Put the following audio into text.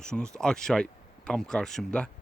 Akçay tam karşımda.